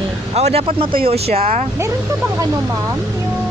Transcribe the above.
Oo, dapat matuyo siya. Meron ka bang ano, ma'am? Yung